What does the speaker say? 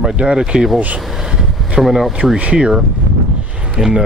My data cables coming out through here, and